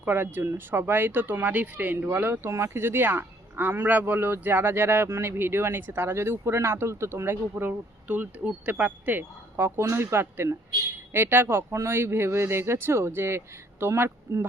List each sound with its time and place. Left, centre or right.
0.0 s speech: right